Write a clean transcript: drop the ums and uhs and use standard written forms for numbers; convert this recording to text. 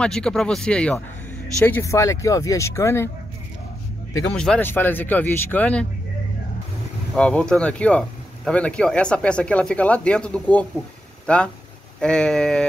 Uma dica pra você aí, ó. Cheio de falha aqui, ó, via scanner. Pegamos várias falhas aqui, ó, via scanner. Ó, voltando aqui, ó. Tá vendo aqui, ó? Essa peça aqui, ela fica lá dentro do corpo, tá?